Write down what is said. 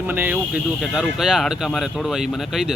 મને એવું કીધું કે તારું કયા હાડકા મારે તોડવા એ મને કહી દે.